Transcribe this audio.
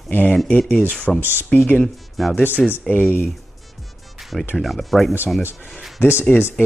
And it is from Spigen. Now this is a, let me turn down the brightness on this. This is